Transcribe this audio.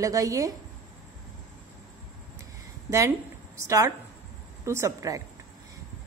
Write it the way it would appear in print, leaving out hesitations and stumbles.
लगाइए, then start to subtract.